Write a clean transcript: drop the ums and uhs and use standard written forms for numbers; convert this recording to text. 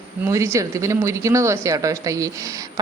മുരിച്ചെടുത്ത്. പിന്നെ മുരിക്കുന്ന ദോശയാട്ടോ ഇഷ്ടം. ഈ.